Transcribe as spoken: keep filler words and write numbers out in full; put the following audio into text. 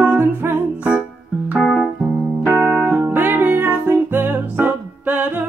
Than friends. Baby, I think there's a better.